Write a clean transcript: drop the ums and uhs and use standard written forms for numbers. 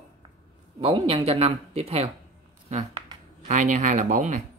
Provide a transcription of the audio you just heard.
4 nhân cho 5 tiếp theo. 2 nhân 2 là 4 này.